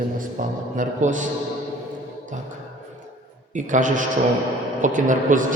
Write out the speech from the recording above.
Спала. Наркоз. Так. І каже, що поки наркоз.